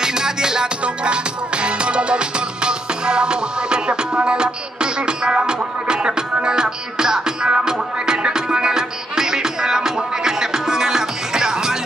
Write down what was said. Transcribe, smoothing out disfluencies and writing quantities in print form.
Y nadie la toca. Todas las mujeres que se pongan en la pista, las mujeres que se pongan en la pista, las mujeres que se pongan en la pista, las mujeres que se pongan en la pista.